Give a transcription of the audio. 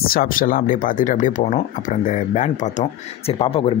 Shops எல்லாம் அப்படியே பார்த்துக்கிட்டு அப்படியே போனோம். அப்புறம் அந்த பேண்ட் பார்த்தோம். சரி பாப்பாவுக்கு ஒரு